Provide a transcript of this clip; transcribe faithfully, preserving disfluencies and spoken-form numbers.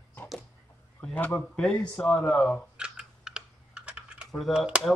We have a base auto for the L